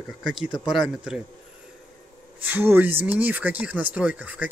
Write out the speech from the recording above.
Какие-то параметры. Фу, измени в каких настройках?